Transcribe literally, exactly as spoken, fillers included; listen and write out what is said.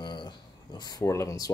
Uh, the four eleven swap.